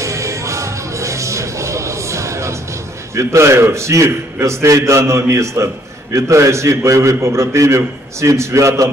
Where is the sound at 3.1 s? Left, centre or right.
Right.